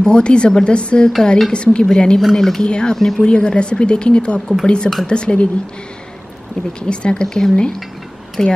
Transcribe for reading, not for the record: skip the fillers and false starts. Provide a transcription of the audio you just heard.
बहुत ही ज़बरदस्त करारी किस्म की बिरयानी बनने लगी है। आपने पूरी अगर रेसिपी देखेंगे तो आपको बड़ी ज़बरदस्त लगेगी। ये देखिए इस तरह करके हमने तैयार।